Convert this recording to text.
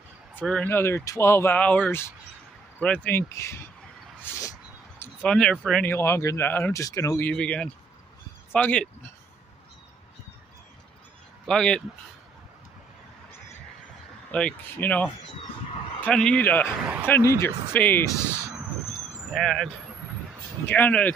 for another 12 hours, but I think if I'm there for any longer than that, I'm just going to leave again. Fuck it. Fuck it. Like, you know, kind of need your face. And in Canada,